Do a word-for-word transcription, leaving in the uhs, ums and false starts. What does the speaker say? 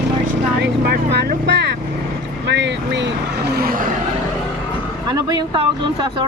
May marshmallow pa. May, may, ano ba yung tawag doon sa